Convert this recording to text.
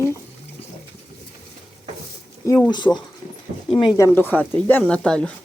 І усьо. І ми йдемо до хати. Йдемо, Наталю.